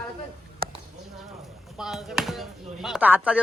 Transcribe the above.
आता आजचा.